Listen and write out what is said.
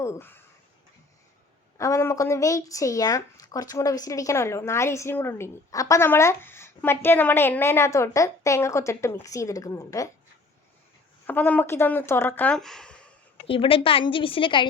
അപ്പോൾ നമുക്കൊന്ന് വെയിറ്റ് ചെയ്യാം. കുറച്ചും കൂടെ വിസിലടിക്കണമല്ലോ, 4 വിസിലും കൂടെ ഉണ്ട് ഇനി. അപ്പം നമ്മൾ മറ്റേ നമ്മുടെ എണ്ണേനകത്തോട്ട് തേങ്ങക്കൊത്തിട്ട് മിക്സ് ചെയ്തെടുക്കുന്നുണ്ട്. അപ്പോൾ നമുക്കിതൊന്ന് തുറക്കാം. ഇവിടെ ഇപ്പം 5 വിസിൽ കഴിഞ്ഞ്.